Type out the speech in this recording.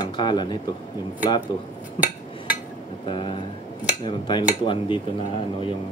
Sangkalan ito, yung plato. At meron tayong lutuan dito na ano, yung